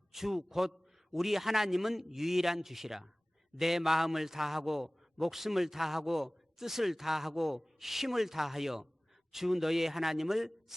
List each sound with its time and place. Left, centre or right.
0.1 s a man's voice: centre